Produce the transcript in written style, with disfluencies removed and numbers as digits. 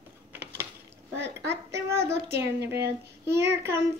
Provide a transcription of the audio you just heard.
Look up the road, look down the road. Here comes